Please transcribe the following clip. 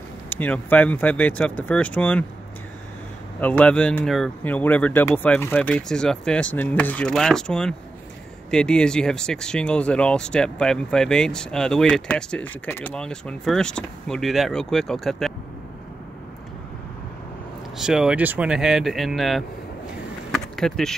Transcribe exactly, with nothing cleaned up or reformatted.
You know, five and five eighths off the first one, eleven or you know whatever double five and five eighths is off this, and then this is your last one. The idea is you have six shingles that all step five and five eighths. Uh, the way to test it is to cut your longest one first. We'll do that real quick. I'll cut that. So I just went ahead and uh, cut this.